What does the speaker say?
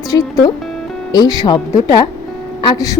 মাতৃত্ব এই শব্দটা আগে।